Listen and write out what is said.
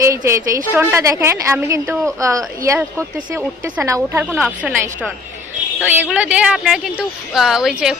এই যে স্টোনটা দেখেন, আমি কিন্তু ইয়া করতেছি, উঠতেছে না, ওঠার কোনো অপশন নাই স্টোন। তো এগুলো দিয়ে আপনারা কিন্তু ওই যে।